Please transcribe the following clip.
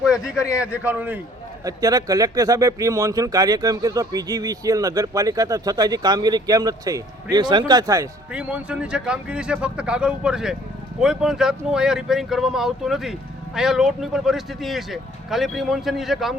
કોઈ અધિકારી અહીંયા દેખાણું નહીં. અત્યારે કલેક્ટર સાહેબે પ્રી મોન્સૂન કાર્યક્રમ કર્યો તો પીજીવીસીએલ, નગરપાલિકા તો છતાં હજી કામગીરી કેમ નથી થઈ એ શંકા થાય છે. પ્રી મોન્સૂનની જે કામગીરી છે ફક્ત કાગળ ઉપર છે. કોઈ પણ જાતનું અહીંયા રિપેરિંગ કરવામાં આવતું નથી. અહીંયા લોટની પણ પરિસ્થિતિ એ છે. ખાલી પ્રી મોન્સૂનની જે કામ.